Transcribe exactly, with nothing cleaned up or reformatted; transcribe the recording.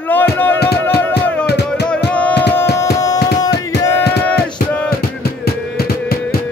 Lay lay lay lay lay lay lay lay lay. Gençler Birliği.